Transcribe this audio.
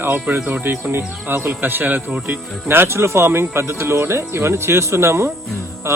ఆవు పేడతోటి, కొన్ని ఆకుల కషాయాలతోటి natural farming పద్ధతిలోనే ఇవన్నీ చేస్తున్నాము.